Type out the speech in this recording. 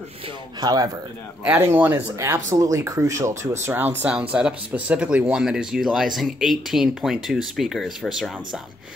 However, adding one is absolutely crucial to a surround sound setup, specifically one that is utilizing 18.2 speakers for surround sound.